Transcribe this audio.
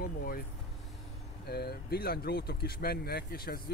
Komoly villanydrótok is mennek, és ez